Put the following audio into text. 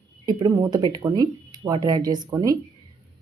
ఇప్పుడు మూత పెట్టుకొని వాటర్ యాడ్ చేసుకొని.